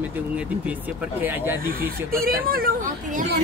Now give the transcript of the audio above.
De un edificio porque allá edificio. Tirémoslo.